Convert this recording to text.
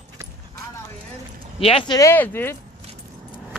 Yes, it is, dude.